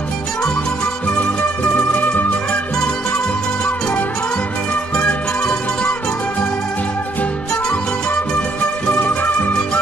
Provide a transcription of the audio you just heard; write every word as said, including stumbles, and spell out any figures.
(no speech)